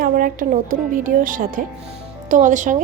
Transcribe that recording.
আবার একটা নতুন ভিডিওর সাথে তোমাদের সঙ্গে।